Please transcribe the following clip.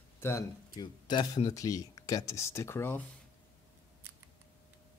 Then you definitely get the sticker off.